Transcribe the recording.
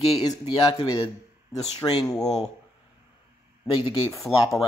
Gate is deactivated, the string will make the gate flop around.